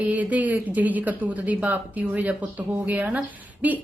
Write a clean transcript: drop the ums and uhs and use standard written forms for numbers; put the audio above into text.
ایہدے جیہی جیہی کرتوت دی باپ تی اوہو جیہا پت ہو گیا ہنا وی۔